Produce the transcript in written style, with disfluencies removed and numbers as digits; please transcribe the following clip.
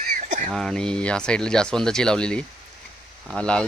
आणि ह्या साईडला जास्वंदाची लावलेली. हा लाल.